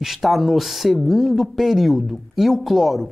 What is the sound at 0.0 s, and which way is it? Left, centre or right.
Speech, centre.